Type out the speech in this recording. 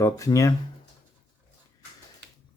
Odwrotnie.